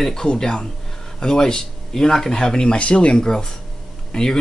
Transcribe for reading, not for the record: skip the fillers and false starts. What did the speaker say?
Let it cool down. Otherwise, you're not going to have any mycelium growth, and you're